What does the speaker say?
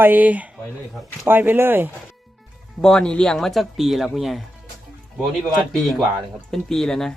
ปเลยครับ ปล่อยไปเลย บ่อนี่เลี้ยงมาจักปีแล้วผู้ใหญ่ โบนี่ประมาณปีกว่าเลยครับ เป็นปีแล้วนะ